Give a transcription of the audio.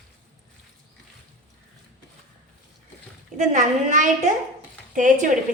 ഇത് നന്നായിട്ട് തേച്ച് പിടിപ്പിച്ച്.